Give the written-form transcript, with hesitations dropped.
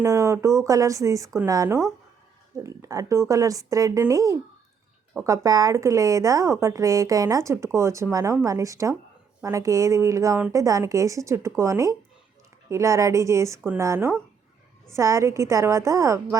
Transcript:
నేను 2 కలర్స్ తీసుకున్నాను. ఆ 2 కలర్స్ థ్రెడ్ని ఒక ప్యాడ్కి లేదా ఒక ట్రేకైనా చుట్టుకోవచ్చు మనం, మన ఇష్టం. మనకి ఏది వీలుగా ఉంటే దానికి వేసి చుట్టుకొని ఇలా రెడీ చేసుకున్నాను శారీకి. తర్వాత.